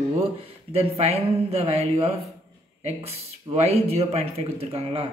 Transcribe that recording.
Then find the value of x y 0.5 கொடுத்துருக்காங்களா?